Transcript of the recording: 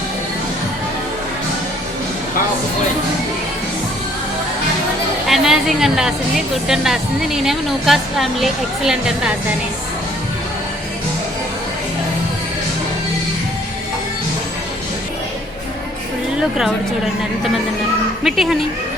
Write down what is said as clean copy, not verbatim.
Amazing అని రాసింది, good అని రాసింది. నేనేమో నూకాస్ ఫ్యామిలీ ఎక్సలెంట్ అని రాసాను. నేను ఫుల్ క్రౌడ్ చూడండి ఎంతమంది ఉన్నారు. మిట్టి హనీ.